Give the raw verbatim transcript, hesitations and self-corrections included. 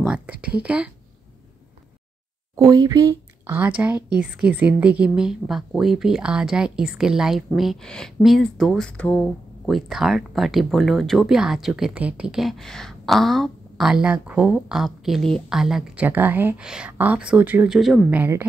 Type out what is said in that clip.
मत, ठीक है। कोई भी आ जाए इसकी ज़िंदगी में बा कोई भी आ जाए इसके लाइफ में, मीन्स दोस्त हो, कोई थर्ड पार्टी बोलो, जो भी आ चुके थे, ठीक है, आप अलग हो, आपके लिए अलग जगह है। आप सोच रहे हो जो जो मैरिड है।